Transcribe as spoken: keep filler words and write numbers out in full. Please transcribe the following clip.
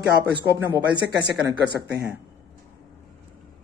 कि आप इसको अपने मोबाइल से कैसे कनेक्ट कर सकते हैं।